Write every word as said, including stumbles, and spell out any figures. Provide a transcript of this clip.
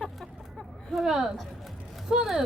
그러면 수원은.